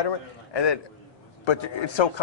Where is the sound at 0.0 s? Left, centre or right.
Left.